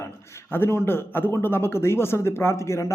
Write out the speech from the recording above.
അതുകൊണ്ട് നമുക്ക് ദൈവസന്നിധി പ്രാർത്ഥിക്കുക.